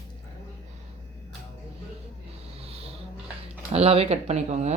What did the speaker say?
நல்லாவே கட் பண்ணிக்கோங்க.